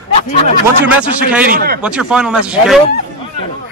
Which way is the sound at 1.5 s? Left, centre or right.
Right.